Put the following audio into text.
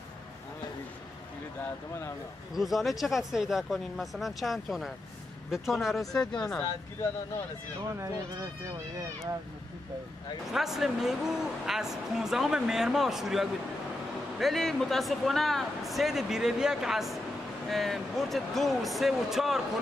کیلو 10 تومن هم. روزانه چقدر صید کنین؟ مثلاً چند تنه؟ به تن رسید یا نه؟ 100 کیلو الان نرسید. فصل میگو از 15 مهر ماه شروع بود، ولی متاسفانه صید بی‌رویه که از برج 2 و 3 و 4.